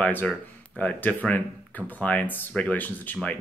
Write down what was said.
Different compliance regulations that you might